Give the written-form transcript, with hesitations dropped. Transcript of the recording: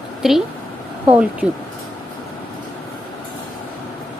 3 whole cube.